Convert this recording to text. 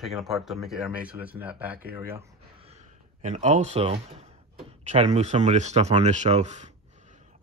Taking apart the Mecaer Mesa that's in that back area. And also try to move some of this stuff on this shelf.